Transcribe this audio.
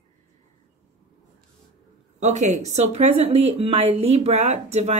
Okay, so presently my Libra divine